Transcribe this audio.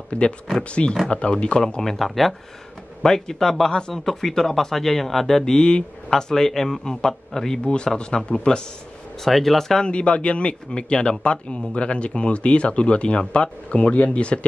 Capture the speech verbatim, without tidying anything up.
Deskripsi atau di kolom komentar ya. Baik, kita bahas untuk fitur apa saja yang ada di Ashley M empat ribu seratus enam puluh Plus. Saya jelaskan di bagian mic. Mic-nya ada empat, menggunakan jack multi satu, dua, tiga, empat. Kemudian di setiap